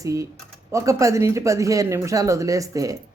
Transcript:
ఒక 10 నుంచి 15 నిమిషాలు వదిలేస్తే.